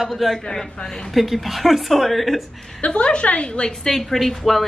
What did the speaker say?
Applejack and Pinkie Pie was hilarious. The Fluttershy like stayed pretty well.